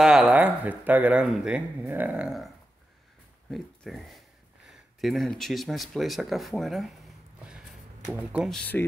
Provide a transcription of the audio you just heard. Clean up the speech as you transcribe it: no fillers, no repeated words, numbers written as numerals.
Sala está grande. Yeah. ¿Viste? Tienes el Chismes Place acá afuera. Tu balconcito.